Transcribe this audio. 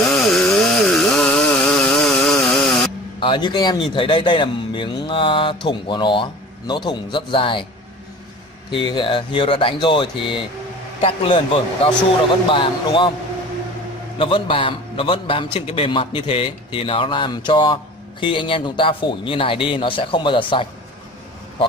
Như các em nhìn thấy đây, đây là miếng thủng của nó, lỗ thủng rất dài. Thì Hiếu đã đánh rồi thì các lườn vởn của cao su nó vẫn bám, đúng không? Nó vẫn bám trên cái bề mặt như thế, thì nó làm cho khi anh em chúng ta phủi như này đi nó sẽ không bao giờ sạch. Hoặc